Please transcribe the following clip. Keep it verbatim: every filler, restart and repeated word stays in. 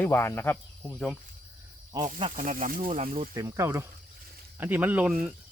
หวานนะครับคุณผู้ชม ออกนักขนาดลำลู่ลำลู่เต็มเก้าดู อันที่มันหล่น